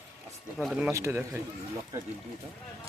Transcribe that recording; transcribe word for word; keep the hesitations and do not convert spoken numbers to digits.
আপনাদের মাছটি দেখাই। লকটা দিল দিয়ে দাও।